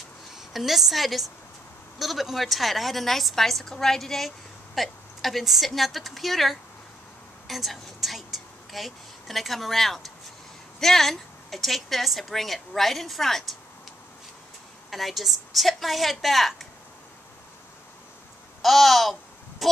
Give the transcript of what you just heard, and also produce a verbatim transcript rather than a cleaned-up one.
And this side is a little bit more tight. I had a nice bicycle ride today, but I've been sitting at the computer and it's a little tight, okay? Then I come around. Then I take this, I bring it right in front, and I just tip my head back. Oh,